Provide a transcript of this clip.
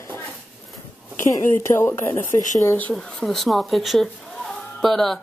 Can't really tell what kind of fish it is from the small picture, but.